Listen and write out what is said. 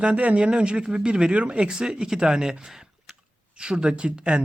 Yüzden de n yerine öncelikle 1 veriyorum. Eksi 2 tane şuradaki n.